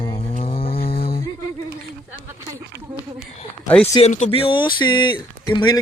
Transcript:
Ay, si ano to, Bi, oh, si yung mahilig.